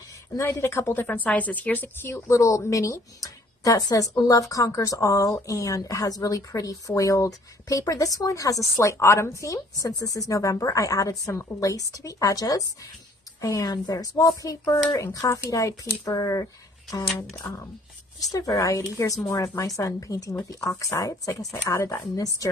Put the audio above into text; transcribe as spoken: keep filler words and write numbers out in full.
And then I did a couple different sizes. Here's a cute little mini that says Love Conquers All and has really pretty foiled paper. This one has a slight autumn theme. Since this is November, I added some lace to the edges. And there's wallpaper and coffee dyed paper and um, just a variety. Here's more of my son painting with the oxides. I guess I added that in this journal.